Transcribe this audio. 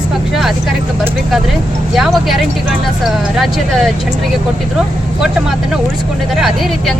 ಪಕ್ಷ ಅಧಿಕಾರಕ್ಕೆ ಬರಬೇಕಾದ್ರೆ ಯಾವ ಗ್ಯಾರಂಟಿಗಳನ್ನ ರಾಜ್ಯದ ಜನರಿಗೆ ಕೊಟ್ಟಿದ್ರು, ಕೊಟ್ಟ ಮಾತನ್ನು ಉಳಿಸ್ಕೊಂಡಿದ್ದಾರೆ. ಅದೇ ರೀತಿ.